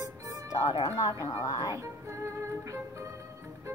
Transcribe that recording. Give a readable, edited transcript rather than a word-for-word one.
daughter, I'm not gonna lie.